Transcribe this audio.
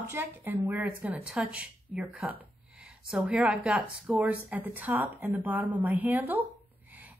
Object and where it's going to touch your cup. So here I've got scores at the top and the bottom of my handle.